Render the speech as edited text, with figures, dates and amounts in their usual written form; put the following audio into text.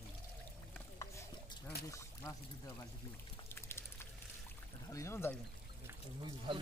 ঢালি না যাইবেন।